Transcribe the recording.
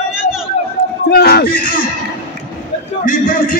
Tapis 1. Mebarki.